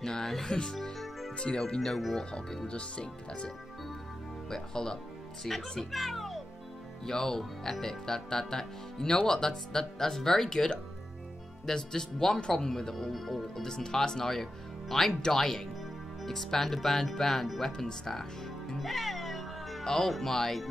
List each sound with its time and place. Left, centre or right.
0.0 s speech: centre
0.8 s music: centre
1.4 s speech: centre
2.0 s speech: centre
2.3 s speech: centre
13.7 s speech: centre